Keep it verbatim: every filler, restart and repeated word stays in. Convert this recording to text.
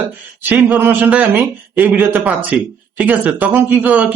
সেই ইনফরমেশনটাই আমি এই ভিডিওতে পাচ্ছি, ঠিক আছে? তখন কি।